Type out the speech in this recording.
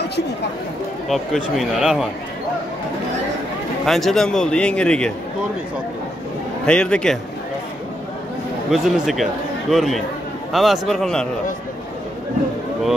3000 qopqa. Qopqa 3000dan, rahmat. Qanchadan bo'ldi eng irigi? 4000 sotdi. Qayerdiki? O'zimizniki. 4000. Hammasi bir xil narxda.